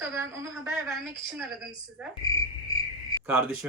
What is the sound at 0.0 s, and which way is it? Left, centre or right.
Speech, centre.